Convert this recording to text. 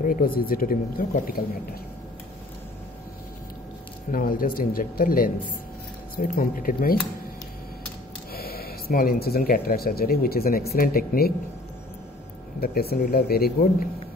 It was easy to remove the cortical matter. Now I'll just inject the lens. So it completed my small incision cataract surgery, which is an excellent technique. The patient will have very good.